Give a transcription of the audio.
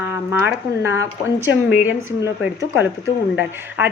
మాడకుండా కొంచెం మీడియం సిమ్లో పెడుతూ కలుపుతూ ఉండాలి.